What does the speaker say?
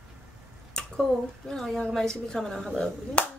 Cool. You know, Young M.A, she be coming on her level, you know.